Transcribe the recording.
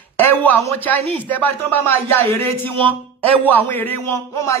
Ẹ wo àwọn Chinese, tẹ́ bá rí tán bá máa ya ère tiwọn, ẹ wo àwọn ère wọn, wọ́n máa.